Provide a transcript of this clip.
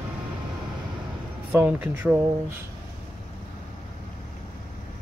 Phone controls.